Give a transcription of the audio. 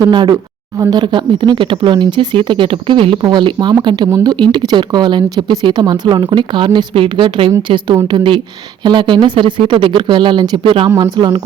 ఉన్నాడు. తొందరగా మిథున గెటప్లో నుంచి సీత గెటప్కి వెళ్ళిపోవాలి, మామ కంటే ముందు ఇంటికి చేరుకోవాలని చెప్పి సీత మనసులో అనుకుని కార్ని స్పీడ్గా డ్రైవింగ్ చేస్తూ ఉంటుంది. ఎలాగైనా సరే సీత దగ్గరికి వెళ్ళాలని చెప్పి రామ్ మనసులో.